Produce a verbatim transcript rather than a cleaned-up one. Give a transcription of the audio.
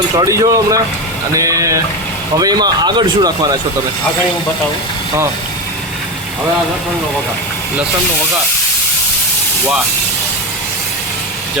ચડી જો હમણાં. અને હવે એમાં આગળ શું રાખવાના છો તમે? આગળ હું બતાવું. હા. હવે આ લસણનો વઘાર. લસણનો વઘાર, વાહ.